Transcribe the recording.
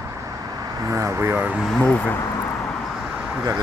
Now we are moving. We got